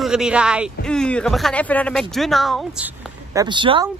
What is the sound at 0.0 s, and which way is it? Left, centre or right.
Speech, centre.